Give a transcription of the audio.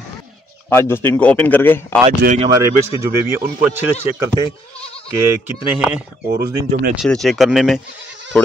आज दोस्तों इनको ओपन करके आज जो है कि हमारे रैबिट्स के जो बेबी है उनको अच्छे से चेक करते हैं कि कितने हैं। और उस दिन जो हमने अच्छे से चेक करने में थोड़े।